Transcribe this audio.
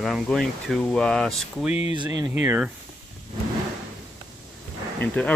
I'm going to squeeze in here into